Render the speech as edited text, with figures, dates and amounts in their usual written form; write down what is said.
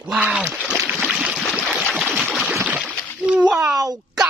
Wow. Wow.